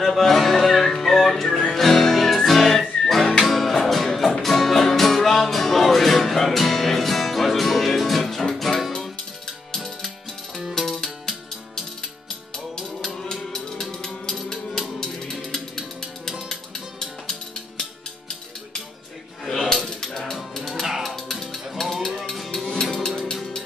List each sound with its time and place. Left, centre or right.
0.0 s music: centre
11.0 s music: centre
17.0 s music: centre
19.4 s coin: centre
20.1 s music: centre
22.5 s music: centre